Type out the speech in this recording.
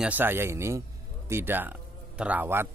Saya ini tidak terawat.